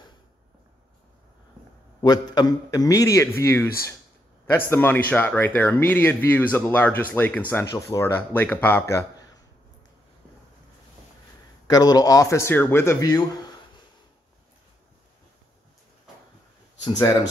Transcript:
With immediate views, that's the money shot right there. Immediate views of the largest lake in Central Florida, Lake Apopka. Got a little office here with a view. Since Adam's